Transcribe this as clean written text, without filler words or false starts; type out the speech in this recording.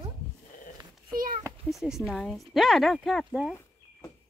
This is nice. Yeah, that cat there.